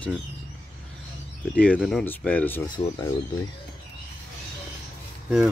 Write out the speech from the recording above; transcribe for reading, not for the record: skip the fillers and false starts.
But yeah, they're not as bad as I thought they would be. Yeah.